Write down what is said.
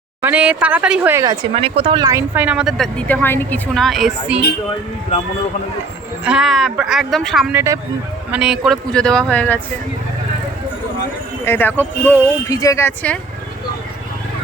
মানে তাড়াতাড়ি হয়ে গেছে, মানে কোথাও লাইন ফাইন আমাদের দিতে হয়নি কিছু না, এসছি। ব্রাহ্মণের ওখানে। হ্যাঁ, একদম সামনেটায় মানে করে পুজো দেওয়া হয়ে গেছে। এই দেখো পুরো ভিজে গেছে।